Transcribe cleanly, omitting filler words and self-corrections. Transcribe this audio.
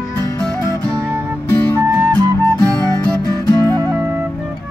(no speech)